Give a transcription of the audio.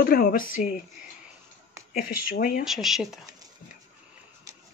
هو بس قفش شوية عشان الشتا.